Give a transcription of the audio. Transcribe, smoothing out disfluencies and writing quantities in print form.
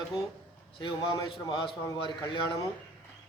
శ్రీ ఉమామహేశ్వర మహాస్వామి వారి కళ్యాణము.